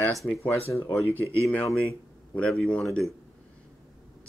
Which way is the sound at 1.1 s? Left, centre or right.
Right.